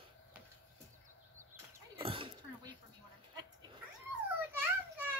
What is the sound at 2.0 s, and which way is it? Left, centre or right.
Dog, centre.